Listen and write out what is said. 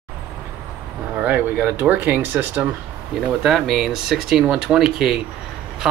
All right, we got a DoorKing system. You know what that means, 16120 key.